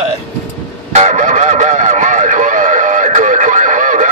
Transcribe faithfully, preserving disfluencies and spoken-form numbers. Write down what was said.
Bye bye bye, March one, two twenty-four.